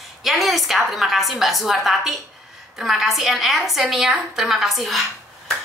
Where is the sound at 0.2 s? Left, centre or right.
Centre.